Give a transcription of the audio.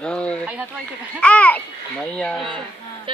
मैया।